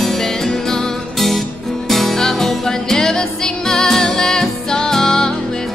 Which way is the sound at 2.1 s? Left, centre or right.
Centre.